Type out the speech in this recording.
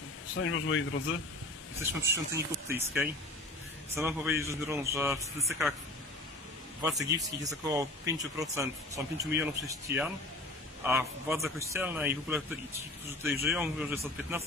Szczęść Boże, moi drodzy, jesteśmy przy świątyni koptyjskiej. Chcę wam powiedzieć, rzecz biorąc, że w statystykach władz egipskich jest około 5%, czy tam 5 milionów chrześcijan, a władze kościelne i w ogóle ci, którzy tutaj żyją, mówią, że jest od 15